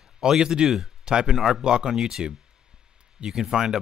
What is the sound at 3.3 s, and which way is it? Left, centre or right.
Speech, centre.